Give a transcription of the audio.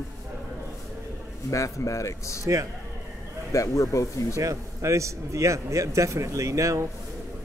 Mathematics. Yeah. That we're both using. Yeah, that is, yeah, definitely. Now,